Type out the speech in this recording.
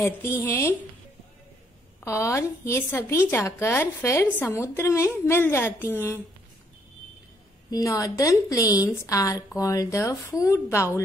बहती हैं और ये सभी जाकर फिर समुद्र में मिल जाती हैं। Northern plains are called the food bowl.